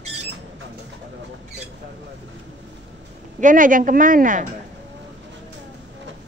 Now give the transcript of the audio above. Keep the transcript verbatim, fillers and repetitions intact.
Jana, jangan kemana?